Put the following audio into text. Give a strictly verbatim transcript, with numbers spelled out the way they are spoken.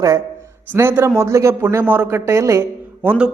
ಸ್ನೇಹಿತರೆ, ಮೊದಲಿಗೆ ಪುಣೆ ಮಾರುಕಟ್ಟೆಯಲ್ಲಿ ಒಂದು.